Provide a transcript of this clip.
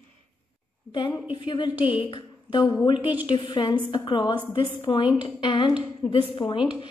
Then if you will take the voltage difference across this point and this point,